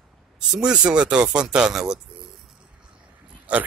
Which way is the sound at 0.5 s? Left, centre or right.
Centre.